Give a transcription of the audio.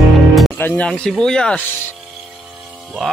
Kanyang sibuyas.